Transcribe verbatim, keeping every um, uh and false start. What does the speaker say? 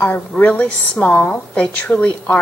Are really small. They truly are.